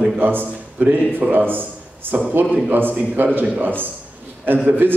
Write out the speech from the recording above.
Us, praying for us, supporting us, encouraging us. And the visit.